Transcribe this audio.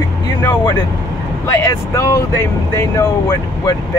You know what it, like, as though they know what